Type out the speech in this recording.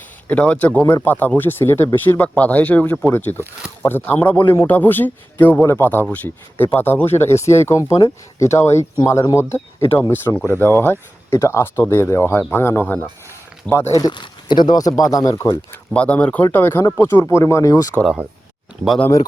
এটা হচ্ছে গমের পাতা ভুসি, সিলেটে বেশিরভাগ পাতা হিসেবে বেশি পরিচিত। অর্থাৎ আমরা বলি মোটা ভুসি, কেউ বলে পাতা ভুসি। এই পাতা ভুসি এটা এসিআই কোম্পানির, এটাও এই মালের মধ্যে এটাও মিশ্রণ করে দেওয়া হয়। এটা আস্ত দিয়ে দেওয়া হয়, ভাঙানো হয় না। এটা দেওয়া আছে বাদামের খোল। বাদামের খোলটাও এখানে প্রচুর পরিমাণে ইউজ করা হয়। বাদামের।